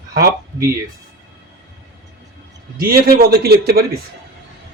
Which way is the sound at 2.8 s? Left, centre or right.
Right.